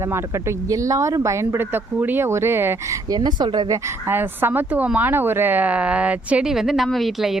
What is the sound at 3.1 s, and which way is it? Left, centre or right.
Speech, right.